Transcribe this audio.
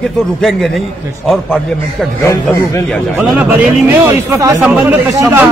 तो रुकेंगे नहीं और पार्लियामेंट का घेराव जरूर किया जाएगा। मौलाना बरेली में और इस वक्त संभल में।